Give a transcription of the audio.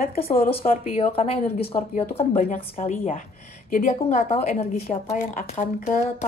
Ke seluruh Scorpio, karena energi Scorpio itu kan banyak sekali ya. Jadi aku nggak tahu energi siapa yang akan ke.